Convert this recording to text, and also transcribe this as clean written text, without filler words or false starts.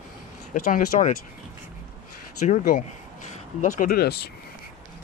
It's time to get started. So here we go. Let's go do this.